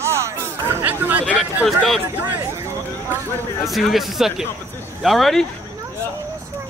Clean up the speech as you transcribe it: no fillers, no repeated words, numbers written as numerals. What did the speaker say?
So they got the first dub. Let's see who gets the second. Y'all ready? Yeah.